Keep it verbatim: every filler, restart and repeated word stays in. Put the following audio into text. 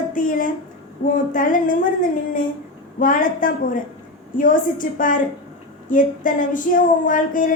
மத்தியில் உன் தலை நிமிர்ந்து நின்று வாழத்தான் போகிற. யோசிச்சு பாரு, எத்தனை விஷயம் உன் வாழ்க்கையில்.